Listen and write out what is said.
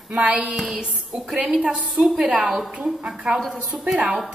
Mas o creme tá super alto, a calda tá super alta.